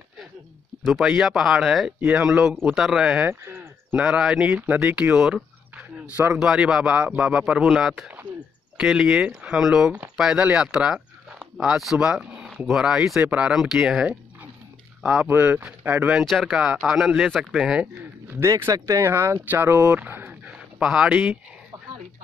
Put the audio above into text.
दुपहिया पहाड़ है, ये हम लोग उतर रहे हैं नारायणी नदी की ओर। स्वर्गद्वारी बाबा बाबा प्रभुनाथ के लिए हम लोग पैदल यात्रा आज सुबह घोराही से प्रारंभ किए हैं। आप एडवेंचर का आनंद ले सकते हैं, देख सकते हैं यहाँ चारों ओर पहाड़ी।